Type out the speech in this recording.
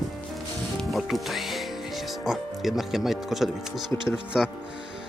O, tutaj jest. O, jednak nie maj, tylko czerwiec. 8 czerwca.